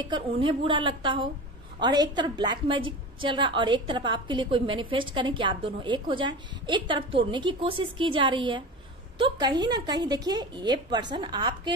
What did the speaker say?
देखकर उन्हें बुरा लगता हो, और एक तरफ ब्लैक मैजिक चल रहा और एक तरफ आपके लिए कोई मैनिफेस्ट करें कि आप दोनों एक हो जाएं, एक तरफ तोड़ने की कोशिश की जा रही है। तो कहीं ना कहीं देखिए ये पर्सन आपके